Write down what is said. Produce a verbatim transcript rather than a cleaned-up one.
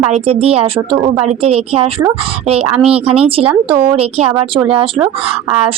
বাড়িতে দিয়ে আসো। তো ও বাড়িতে রেখে আসলো, আমি এখানেই ছিলাম, তো ও রেখে আবার চলে আসলো। আর।